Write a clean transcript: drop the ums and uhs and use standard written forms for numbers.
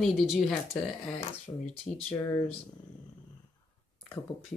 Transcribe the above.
Did you have to ask from your teachers? A couple people.